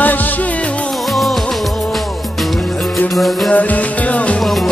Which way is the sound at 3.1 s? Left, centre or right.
Centre.